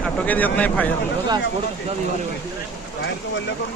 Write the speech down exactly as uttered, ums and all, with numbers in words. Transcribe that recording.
आटोक्यात येत नाही फायर. बघा, स्फोट कसला.